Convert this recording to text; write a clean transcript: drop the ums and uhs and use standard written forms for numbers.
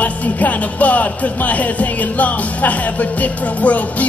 I seem kind of odd, 'cause my hair's hanging long. I have a different worldview.